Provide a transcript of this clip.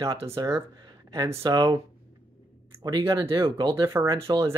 not deserve. And so what are you going to do? Goal differential is